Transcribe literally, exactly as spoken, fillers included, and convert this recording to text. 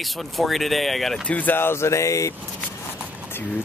Nice one for you today. I got a two thousand eight, two